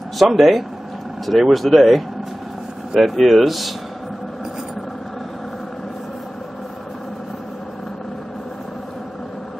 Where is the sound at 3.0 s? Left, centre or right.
Centre.